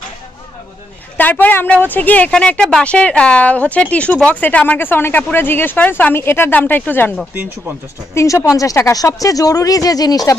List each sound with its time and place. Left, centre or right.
1.1 s a woman's voice: left
6.1 s speech: left
8.1 s speech: left
8.5 s speech: left